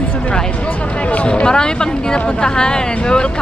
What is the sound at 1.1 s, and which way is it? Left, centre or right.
Speech, left.